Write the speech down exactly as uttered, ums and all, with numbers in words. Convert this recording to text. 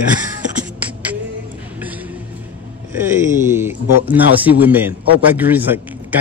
Hey, but now see women. Oh, Greece.